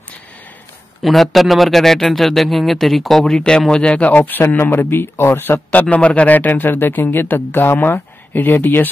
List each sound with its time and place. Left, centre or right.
1.0 s speech: centre; by 8.8 s left